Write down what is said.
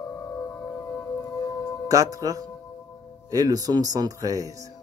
4 et le psaume 113.